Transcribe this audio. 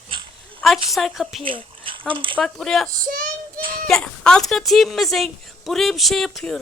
Aç sen kapıyı. Ama bak buraya. Gel, alt katı inme sen. Buraya bir şey yapıyorum.